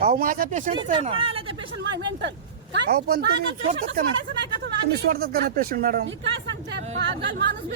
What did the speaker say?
अहो, माझ्या पेशंटच आहे ना. पळाला ते पेशंट मेंटल. अहो, पण तुम्ही सोडतात का नाही? नाही का तुम्ही? तुम्ही सोडतात का नाही पेशंट मॅडम? मी काय सांगते, पागल माणूस.